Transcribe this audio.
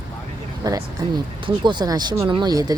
그래, 아니 분꽃을 하나 심어놓으면 얘들이.